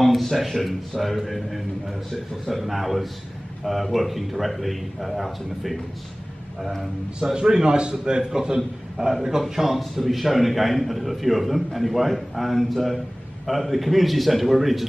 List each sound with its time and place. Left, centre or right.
0.0 s a man's voice: centre
7.3 s a man's voice: centre
8.5 s a man's voice: centre
9.4 s a man's voice: centre